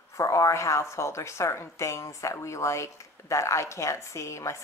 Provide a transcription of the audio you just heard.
For our household, there's certain things that we like that I can't see my